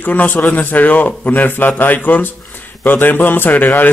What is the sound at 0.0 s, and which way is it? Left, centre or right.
Speech, left.